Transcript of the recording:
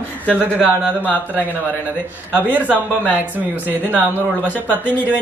ചിലതൊക്കെ കാണും, അത് മാത്രമേ അങ്ങനെ പറയണത്. അപ്പൊ ഈ ഒരു സംഭവം മാക്സിമം യൂസ് ചെയ്ത് 400 ഉള്ളൂ. പക്ഷെ 10-ന് 20.